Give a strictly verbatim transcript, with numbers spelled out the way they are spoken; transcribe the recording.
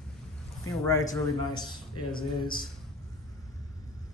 I think it rides really nice as is.